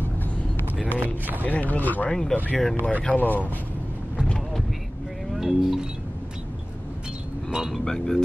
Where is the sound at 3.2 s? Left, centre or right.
Left.